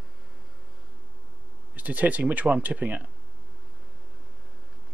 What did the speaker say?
It's detecting which way I'm tipping it.